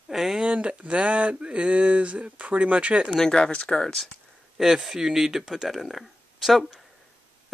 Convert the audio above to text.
And that is pretty much it. And then graphics cards, if you need to put that in there. So